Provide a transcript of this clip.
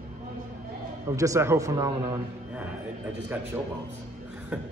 Of just that whole phenomenon. Yeah, I just got chill bumps.